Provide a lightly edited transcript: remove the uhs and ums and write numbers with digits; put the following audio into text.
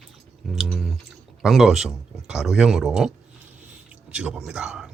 반가워서 가로형으로 찍어봅니다.